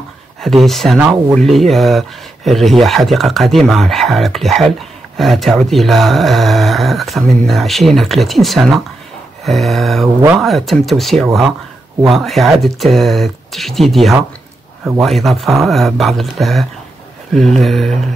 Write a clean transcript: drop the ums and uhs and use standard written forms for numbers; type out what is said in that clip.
هذه السنة، واللي هي حديقة قديمة على كل حال، تعود إلى أكثر من 20 أو 30 سنة، وتم توسيعها وإعادة تجديدها وإضافة بعض.